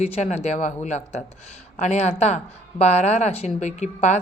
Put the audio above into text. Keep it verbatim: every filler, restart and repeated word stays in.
नद्या वाहू लागतात आणि आता बारा राशींपैकी पाच.